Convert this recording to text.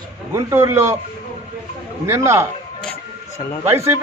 గుంటూరులో నిన్న వైసీపీ.